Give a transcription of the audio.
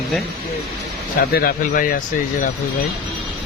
সাথে রাফেল ভাই আছে, এই যে রাফেল ভাই।